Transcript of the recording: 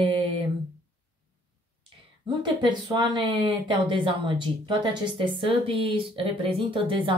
Multe persoane te-au dezamăgit. Toate aceste săbii reprezintă dezamăgiri.